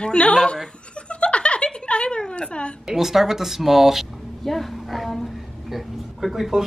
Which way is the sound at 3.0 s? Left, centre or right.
Centre.